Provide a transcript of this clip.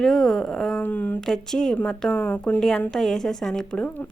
తెచ్చి మొత్తం కుండీ అంతా వేసేసాను ఇప్పుడు.